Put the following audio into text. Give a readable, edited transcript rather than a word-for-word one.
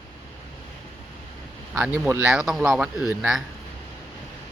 อันนี้หมดแล้วก็ต้องรอวันอื่นนะ